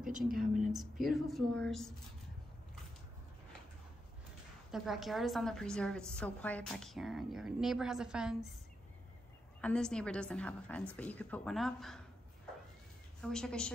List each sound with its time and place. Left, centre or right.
0.3 s a woman's voice: right
1.0 s a woman's voice: centre
4.6 s a woman's voice: centre
9.6 s a woman's voice: centre
13.2 s a woman's voice: centre